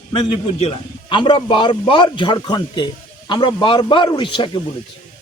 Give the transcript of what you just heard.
মেদিনীপুর জেলায়। আমরা বারবার ঝাড়খণ্ডকে, আমরা বারবার উড়িষ্যাকে বলেছি।